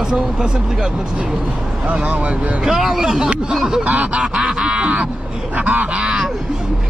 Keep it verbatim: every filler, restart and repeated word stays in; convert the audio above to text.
Está sempre ligado, não desliga. Não, não, vai ver. Cala!